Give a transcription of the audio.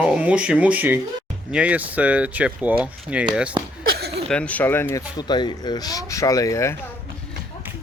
O, musi, musi. Nie jest ciepło, nie jest. Ten szaleniec tutaj szaleje.